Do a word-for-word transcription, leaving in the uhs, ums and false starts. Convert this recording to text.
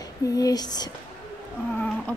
Есть.